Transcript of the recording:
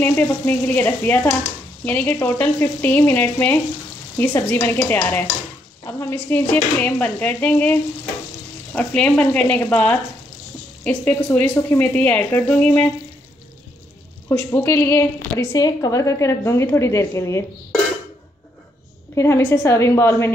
Flame पे पकने के लिए रख दिया था, यानी कि टोटल 15 मिनट में ये सब्ज़ी बनके तैयार है। अब हम इसके नीचे फ्लेम बंद कर देंगे और फ्लेम बंद करने के बाद इस पर कसूरी सूखी मेथी ऐड कर दूँगी मैं खुशबू के लिए, और इसे कवर करके रख दूँगी थोड़ी देर के लिए। फिर हम इसे सर्विंग बाउल में।